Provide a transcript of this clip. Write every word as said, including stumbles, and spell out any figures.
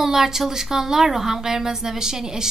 Çalışkanlar رو هم قرمز نوشته، یعنی.